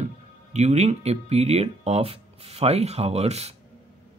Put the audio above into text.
During a period of 5 hours.